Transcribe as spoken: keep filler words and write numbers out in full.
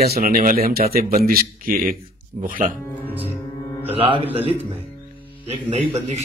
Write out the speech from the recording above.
क्या सुनाने वाले हम चाहते हैं बंदिश की एक मुखड़ा। जी, राग ललित में एक नई बंदिश।